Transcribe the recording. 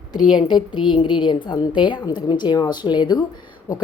3 అంటే 3 ఇంగ్రీడియంట్స్ అంతే, అంతకుమించి ఏం అవసరం లేదు. ఒక